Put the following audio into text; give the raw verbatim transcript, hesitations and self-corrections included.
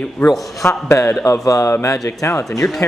Real hotbed of uh, Magic talent, and you're tearing.